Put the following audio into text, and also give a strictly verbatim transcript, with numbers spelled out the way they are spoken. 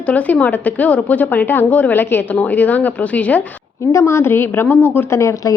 துளசி மாடத்துக்கு ஒரு பூஜை பண்ணிவிட்டு அங்கே ஒரு விளக்கு ஏற்றணும். இதுதாங்க ப்ரொசீஜர். இந்த மாதிரி பிரம்ம முகூர்த்த நேரத்தில்.